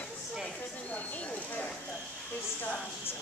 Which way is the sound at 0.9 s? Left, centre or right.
Left.